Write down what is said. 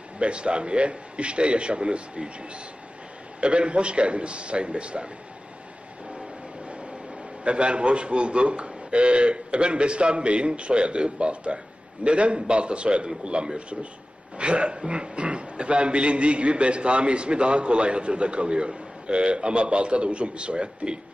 Bestami'ye işte yaşamınız diyeceğiz. Efendim hoş geldiniz Sayın Bestami. Efendim hoş bulduk. Efendim Bestami Bey'in soyadı Balta. Neden Balta soyadını kullanmıyorsunuz? Efendim bilindiği gibi Bestami ismi daha kolay hatırda kalıyor. Ama Balta da uzun bir soyad değil.